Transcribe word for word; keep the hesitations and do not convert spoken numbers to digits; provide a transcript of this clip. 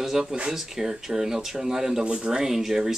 Goes up with his character, and he'll turn that into LaGrange every.